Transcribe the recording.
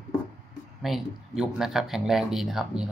ไม่ยุบนะครับ แข็งแรงดีนะครับมี